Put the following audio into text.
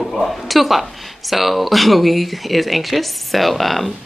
2 o'clock. So Louis is anxious. So.